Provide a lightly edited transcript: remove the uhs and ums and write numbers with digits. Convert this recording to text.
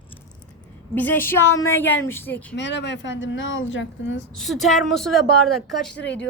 Biz eşya almaya gelmiştik. Merhaba efendim, ne alacaktınız? Su termosu ve bardak kaç lira ediyor?